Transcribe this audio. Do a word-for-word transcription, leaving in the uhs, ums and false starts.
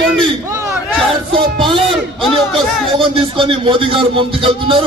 చార్ so పార్ అని ఒక స్లోగన్ తీసుకొని మోదీ గారు ముందుకెళ్తున్నారు.